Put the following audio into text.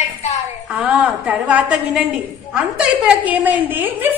ఆ తర్వాత వినండి. అంత అయిపోయాక ఏమైంది? మీ